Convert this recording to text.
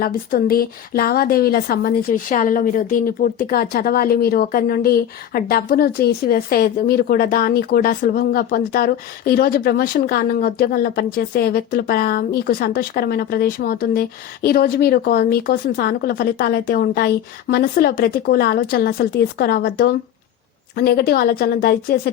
లభిస్తుంది. లావాదేవీలకు సంబంధించిన విషయాలలో మీరు దీన్ని పూర్తిగా చదవాలి. మీరు ఒకరి నుండి డబ్బును తీసివేస్తే మీరు కూడా దాన్ని కూడా సులభంగా పొందుతారు. ఈరోజు ప్రమోషన్ కారణంగా ఉద్యోగంలో పనిచేసే వ్యక్తులు మీకు సంతోషకరమైన ప్రదేశం అవుతుంది. ఈ రోజు మీరు మీకోసం సానుకూల ఫలితాలు అయితే ఉంటాయి. మనసులో ప్రతికూల ఆలోచనలు అసలు తీసుకురావద్దు. నెగటివ్ ఆలోచనలు దయచేసి.